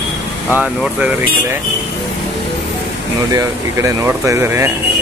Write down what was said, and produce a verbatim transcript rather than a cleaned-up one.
ಹಾ ನೋಡ್ತಾ ಇದಾರೆ ಈ ಕಡೆ ನೋಡಿ, ಈ ಕಡೆ ನೋಡ್ತಾ ಇದಾರೆ.